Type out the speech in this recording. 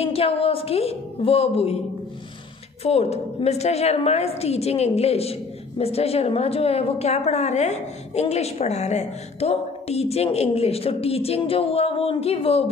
क्या हुआ? उसकी वर्ब हुई। Fourth, Mister Sharma is teaching English. Mister Sharma जो है वो क्या पढ़ा रहे हैं? इंग्लिश पढ़ा रहे हैं। तो टीचिंग इंग्लिश, तो टीचिंग जो हुआ वो उनकी वर्ब।